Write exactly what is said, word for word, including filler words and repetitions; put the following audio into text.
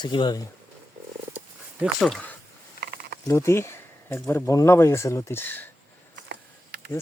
কিভাবে দেখছো, লতি একবার বন্যা হয়ে গেছে লতির।